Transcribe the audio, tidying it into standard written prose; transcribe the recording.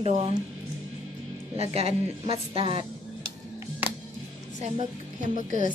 ดอง แล้วก็อันมัสตาร์ด ใส่แฮมเบอร์เกอร์